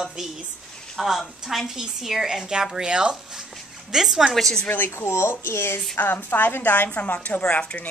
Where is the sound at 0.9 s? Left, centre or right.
Centre.